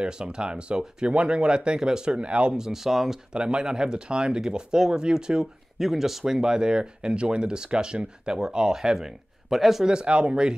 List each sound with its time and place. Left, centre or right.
0.0 s speech: centre
2.5 s speech: centre
3.3 s speech: centre
9.8 s speech: centre